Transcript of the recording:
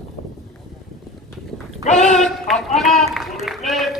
Guard of honor will be played.